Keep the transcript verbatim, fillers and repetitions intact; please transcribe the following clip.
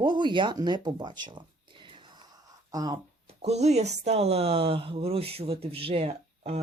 Я не побачила. А коли я стала вирощувати вже